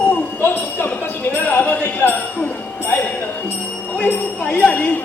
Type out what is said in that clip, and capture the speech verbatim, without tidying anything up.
तो तुमच्या मुखातून निघणारा आवाज ऐकला, काय घडलं? अहो, एक बाई आली.